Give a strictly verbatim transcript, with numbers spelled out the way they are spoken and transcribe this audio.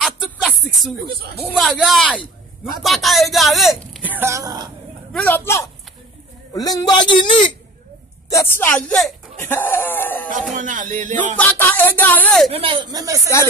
À tout plastique sous yo. Bon bagay. Nous pas qu'à égarer. Mais l'autre là, Lamborghini, tête chargée. Nous pas qu'à égarer. Mais mais.